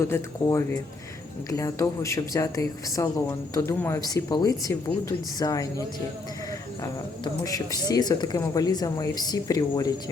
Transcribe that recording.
Додаткові для того, щоб взяти їх в салон, то, думаю, всі полиці будуть зайняті, тому що всі за такими валізами і всі priority.